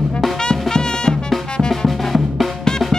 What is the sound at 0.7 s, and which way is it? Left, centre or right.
Music, centre.